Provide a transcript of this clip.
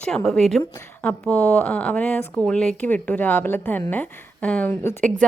ഉച്ചയാകുമ്പോൾ വരും. അപ്പോൾ അവനെ സ്കൂളിലേക്ക് വിട്ടു രാവിലെ തന്നെ. എക്സാം.